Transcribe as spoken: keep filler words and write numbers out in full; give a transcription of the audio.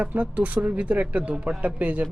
আপনার তোষরের ভিতরে একটা দোপাট্টা পেয়ে যাবেন।